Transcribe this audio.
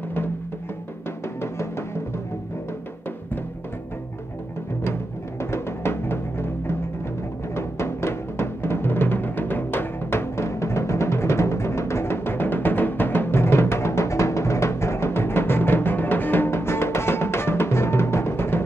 (no speech)